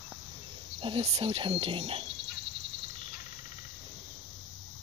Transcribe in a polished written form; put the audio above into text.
That is so tempting.